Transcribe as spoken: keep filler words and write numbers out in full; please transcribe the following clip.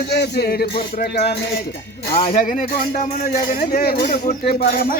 చేసేడు పుత్రకామేశ్. ఆ యగని గుండమును యగని దేవుడు పుట్టి పరమ.